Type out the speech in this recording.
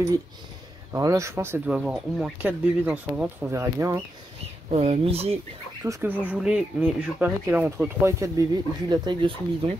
Bébé. Alors là, je pense qu'elle doit avoir au moins 4 bébés dans son ventre, on verra bien. Hein. Misez tout ce que vous voulez, mais je parie qu'elle a entre 3 et 4 bébés, vu la taille de son bidon.